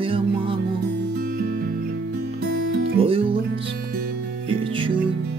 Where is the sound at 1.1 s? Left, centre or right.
Right.